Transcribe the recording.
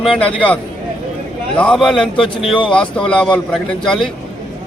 Demand అది కాదు. లాభాలు ఎంత వచ్చినాయో వాస్తవ లాభాలు ప్రకటించాలి.